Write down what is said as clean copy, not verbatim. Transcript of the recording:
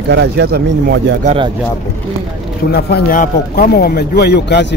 Garage, hata mimi ni moja ya garage hapo. Tunafanya hapo, kama wamejua hiyo kazi.